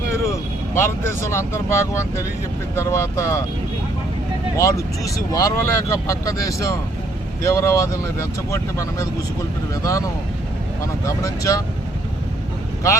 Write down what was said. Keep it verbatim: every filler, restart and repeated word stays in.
మీరు భారతదేశంలో అంతర్భాగం అని తెలియజెప్పిన తర్వాత వాళ్ళు చూసి వారవలేక పక్క దేశం తీవ్రవాదుల్ని రెచ్చగొట్టి మన మీద ఉసిగొల్పిన విధానం మనం గమనించాం.